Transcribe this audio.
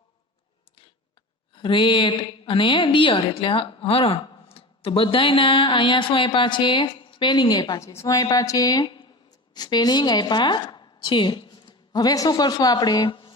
Rate અને dear એટલે હરણ. તો બધાયના અહીંયા શું આપ્યા છે? સ્પેલિંગ આપ્યા છે. શું આપ્યા છે? સ્પેલિંગ આપ્યા છે. હવે શું કરશું આપણે?